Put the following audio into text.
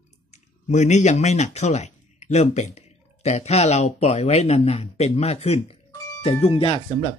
มือนี้ยังไม่หนักเท่าไหร่เริ่มเป็นแต่ถ้าเราปล่อยไว้นานๆเป็นมากขึ้น จะยุ่งยากสำหรับ